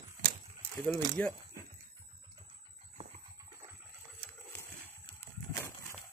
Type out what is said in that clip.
निकल भैया।